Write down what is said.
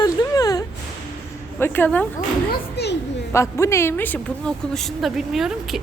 Değil mi? Bakalım. Mustang mi? Bak bu neymiş? Bunun okunuşunu da bilmiyorum ki.